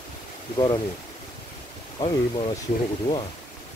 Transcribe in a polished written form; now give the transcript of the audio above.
이 바람이. 아유, 얼마나 시원하고 좋아.